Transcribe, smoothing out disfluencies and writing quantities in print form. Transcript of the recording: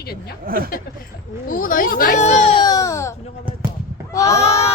오, 나이스. 나이스. 준영 하나 했다. 와.